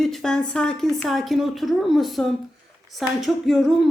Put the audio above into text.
Lütfen sakin sakin oturur musun? Sen çok yorulma.